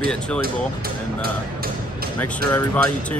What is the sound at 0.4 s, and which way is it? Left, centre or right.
Speech, right.